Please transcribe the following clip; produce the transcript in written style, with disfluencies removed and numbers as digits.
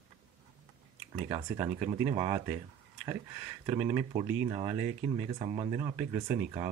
මේක අස්සේ තනිකරම තියෙන වාතය. හරි. ඒතර මෙන්න මේ පොඩි නාලයකින් මේක සම්බන්ධ වෙනවා අපේ ග්‍රසනිකාව.